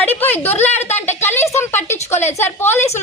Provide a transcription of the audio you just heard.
పడిపోయి దొర్లాడుతా అంటే కనీసం పట్టించుకోలేదు సార్ పోలీసులు.